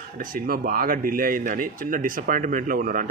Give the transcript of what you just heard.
అంటే సినిమా బాగా డిలే అయిందని చిన్న డిసప్పాయింట్మెంట్లో ఉన్నారు. అంటే.